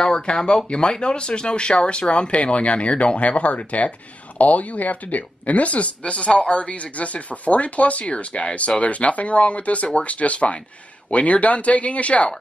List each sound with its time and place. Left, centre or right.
0.0 s speech: left